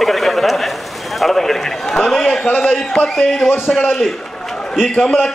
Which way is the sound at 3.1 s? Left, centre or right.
Centre.